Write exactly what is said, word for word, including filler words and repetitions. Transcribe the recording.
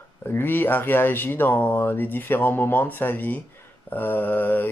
lui a réagi dans les différents moments de sa vie. Euh,